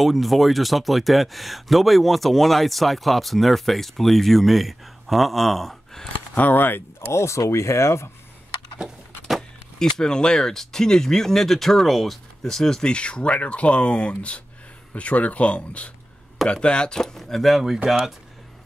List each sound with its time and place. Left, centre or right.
0.0 s speech: centre
6.3 s speech: left
7.1 s speech: left
9.8 s speech: centre
12.9 s speech: left; by 17.6 s centre
17.8 s speech: centre